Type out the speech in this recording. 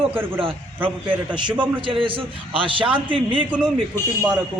ఒక్కరు కూడా ప్రభు పేరట శుభములు తెలియజేస్తూ ఆ శాంతి మీకును మీ కుటుంబాలకు.